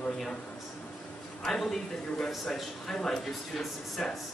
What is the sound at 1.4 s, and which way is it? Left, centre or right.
A man's voice, centre.